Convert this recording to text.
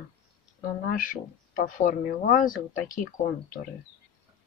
Наношу по форме вазы вот такие контуры.